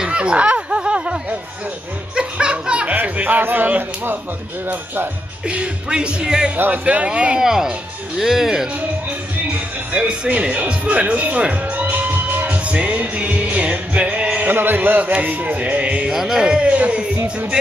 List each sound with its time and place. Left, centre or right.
0.0 s a sound: right
2.1 s music: centre
2.9 s speech: right
5.5 s speech: centre
6.5 s speech: right
6.8 s speech: right
7.3 s speech: centre
9.5 s music: right
12.6 s music: right
14.5 s a sound: right
15.2 s speech: right
16.1 s speech: centre; by 17.0 s right